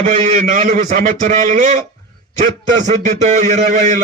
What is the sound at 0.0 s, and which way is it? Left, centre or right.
A man's voice, right.